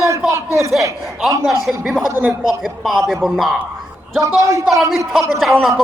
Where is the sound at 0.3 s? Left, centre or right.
Right.